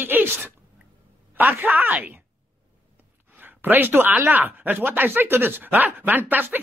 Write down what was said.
East. Okay. Praise to Allah. That's what I say to this. Huh? Fantastic.